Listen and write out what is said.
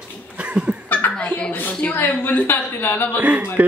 Tignan natin kung sino. Yung eyeball natin, lala, pag.